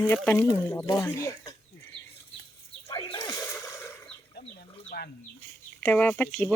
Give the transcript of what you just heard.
กับปลานิลบ่บ่อน แต่ว่าปลาจีบ่